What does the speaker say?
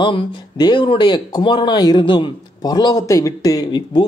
தேவனுடைய குமாரனாய் இருந்தும் பரலோகத்தை விட்டு.